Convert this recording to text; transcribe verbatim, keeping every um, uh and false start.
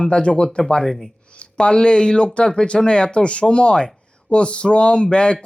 আন্দাজও করতে পারেনি। পারলে এই লোকটার পেছনে এত সময় ও শ্রম ব্যয়।